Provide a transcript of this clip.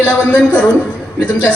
वंदन करून मी तुमच्या.